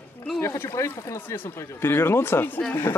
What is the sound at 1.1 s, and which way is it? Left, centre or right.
Speech, left.